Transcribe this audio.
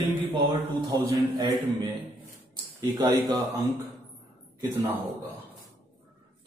की पावर 2008 में इकाई का अंक कितना होगा?